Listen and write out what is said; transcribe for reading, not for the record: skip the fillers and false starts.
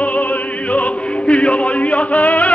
Io voglio a te.